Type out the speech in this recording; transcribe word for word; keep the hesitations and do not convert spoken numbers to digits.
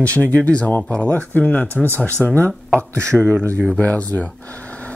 İçine girdiği zaman Parallax, Green Lantern'ın saçlarına ak düşüyor, gördüğünüz gibi beyazlıyor.